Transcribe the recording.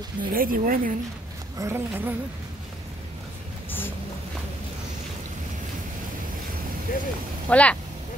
Mira, bueno, agárrala, agárrala. Hola.